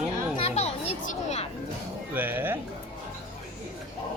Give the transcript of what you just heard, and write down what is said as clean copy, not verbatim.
아빠 언니 찍으면 안 돼. 왜?